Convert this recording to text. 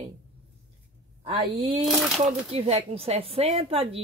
Aí, quando tiver com 60 dias.